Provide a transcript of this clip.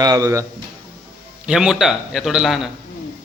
हा बघा, ह्या मोठा, ह्या थोडा लहान आहे.